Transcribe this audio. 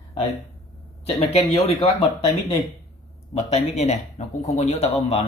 Đấy, chạy mạch ken nhiễu thì các bác bật tay mic đi, bật tay mic đi này, nó cũng không có nhiễu tạp âm vào.